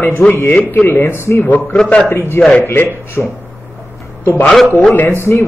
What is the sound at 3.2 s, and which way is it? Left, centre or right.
Speech, left.